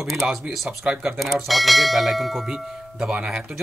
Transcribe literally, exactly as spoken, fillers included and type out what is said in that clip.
भी लाजमी सब्सक्राइब कर देना है और साथ लगे बेल आइकन को भी दबाना है। तो।